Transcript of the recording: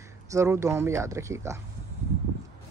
ज़रूर दुआ में याद रखिएगा।